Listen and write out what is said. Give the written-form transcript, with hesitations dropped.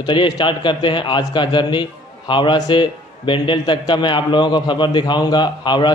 तो चलिए स्टार्ट करते हैं आज का जर्नी। हावड़ा से बैंडेल तक का मैं आप लोगों को सफ़र दिखाऊंगा। हावड़ा